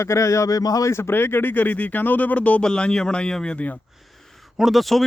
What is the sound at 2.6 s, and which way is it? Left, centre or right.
Speech, centre.